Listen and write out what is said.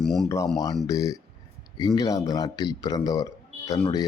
3ஆம் ஆண்டு இங்கிலாந்து நாட்டில் பிறந்தவர். தன்னுடைய